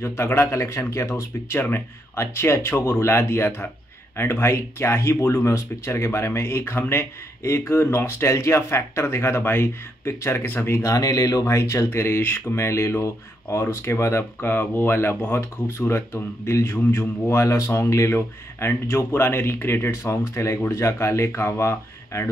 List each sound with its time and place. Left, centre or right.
0.0 s speech: left
10.9 s speech: left
11.5 s speech: left
12.2 s speech: left